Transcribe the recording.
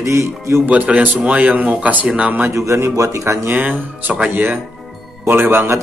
Jadi yuk buat kalian semua yang mau kasih nama juga nih buat ikannya, sok aja. Boleh banget.